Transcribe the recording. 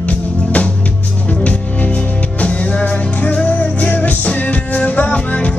And I could give a shit about my.